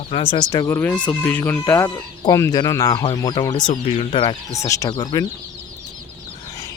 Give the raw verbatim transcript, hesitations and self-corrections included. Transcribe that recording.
আপনারা চেষ্টা করবেন চব্বিশ ঘন্টার কম যেন না হয়, মোটামুটি চব্বিশ ঘন্টা রাখতে চেষ্টা করবেন।